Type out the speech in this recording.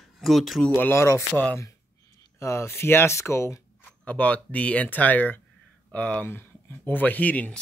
Go through a lot of fiasco about the entire overheating.